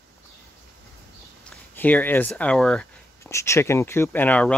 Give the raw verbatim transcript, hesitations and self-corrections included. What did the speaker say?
Here is our chicken coop and our run.